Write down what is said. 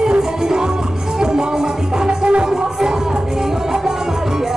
Tomar uma picada com lambu assado e olhar pra Maria.